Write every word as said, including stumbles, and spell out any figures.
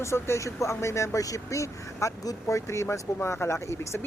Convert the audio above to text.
Consultation po ang may membership fee at good for three months po mga kalaki. Ibig sabihin,